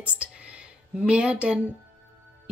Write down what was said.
Mehr denn.